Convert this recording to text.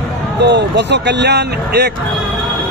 तो बसव कल्याण एक।